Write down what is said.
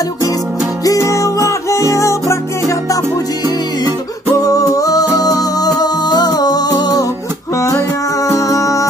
O risco que é um arranhão pra quem já tá fudido. Oh, oh, oh, oh, ai, ai.